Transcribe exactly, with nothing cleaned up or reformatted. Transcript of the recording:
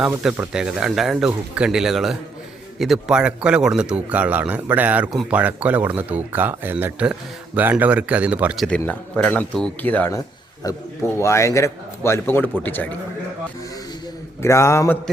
രണ്ടാമത്തെ പ്രത്യേകത രണ്ട് രണ്ട് ഹുക്ക് ഉണ്ടിലകൾ. ഇത് പഴക്കൊല കൊടുന്ന് തൂക്കാനുള്ളതാണ്. ഇവിടെ ആർക്കും പഴക്കൊല കൊടുന്ന് തൂക്കുക, എന്നിട്ട് വേണ്ടവർക്ക് അതിൽ നിന്ന് പറിച്ച് തിന്നാം. ഒരെണ്ണം തൂക്കിയതാണ്, അത് ഭയങ്കര വലിപ്പം കൊണ്ട് പൊട്ടിച്ചാടി. ഗ്രാമത്തിൽ.